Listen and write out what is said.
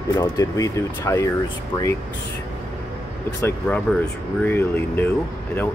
You know, did we do tires, brakes? Looks like rubber is really new. I don't